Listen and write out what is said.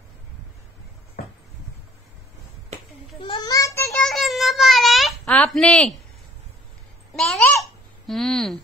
मम्मा तो क्या करना पड़ा है? आपने। मैंने?